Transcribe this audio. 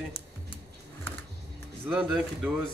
Slam Dunk 12.